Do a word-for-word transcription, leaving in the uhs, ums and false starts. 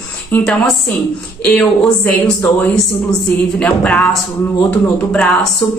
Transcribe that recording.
Então, assim, eu usei os dois, inclusive, né, um braço, no outro, no outro braço.